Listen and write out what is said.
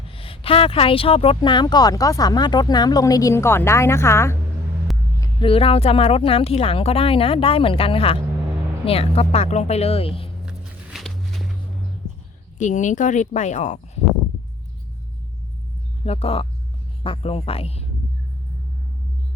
ถ้าใครชอบรดน้ำก่อนก็สามารถรดน้ำลงในดินก่อนได้นะคะ หรือเราจะมารดน้ำทีหลังก็ได้นะ ได้เหมือนกันค่ะ เนี่ยก็ปักลงไปเลย กิ่งนี้ก็ริดใบออก แล้วก็ปักลงไป